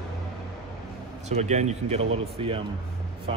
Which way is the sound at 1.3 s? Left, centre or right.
Right.